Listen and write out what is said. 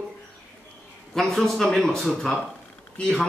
Conference का main मकसद था कि हम।